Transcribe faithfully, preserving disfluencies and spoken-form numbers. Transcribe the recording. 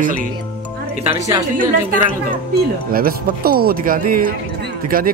Asli. Gitarisnya asli yang sing pirang itu. Lah wis metu diganti diganti.